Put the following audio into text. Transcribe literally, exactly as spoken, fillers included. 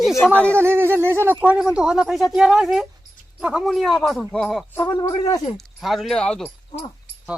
સમાધિ તો લેવી છે, લેશે ને કોઈને પણ તું હોના પૈસા તૈયાર રાખજે, નખમું નહીં આવે પાછું. હો હો. સંબંધ બગડી જશે. સારું, લ્યો, આવજો. હા. હા.